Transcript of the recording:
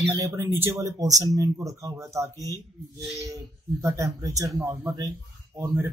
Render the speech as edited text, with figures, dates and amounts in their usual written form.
मैंने अपने नीचे वाले पोर्शन में इनको रखा हुआ है ताकि ये इनका टेम्परेचर नॉर्मल रहे और मेरे।